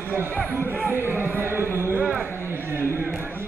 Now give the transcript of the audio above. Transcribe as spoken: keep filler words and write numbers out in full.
Супер сейв абсолютно. Ну и, конечно, Юрий.